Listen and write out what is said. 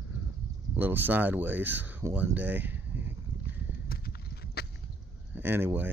A little sideways one day. Anyway,